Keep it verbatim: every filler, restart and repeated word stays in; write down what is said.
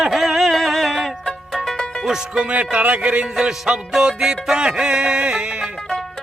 है, उसको मैं ট্রাকের ইঞ্জিন শব্দ দিতা है।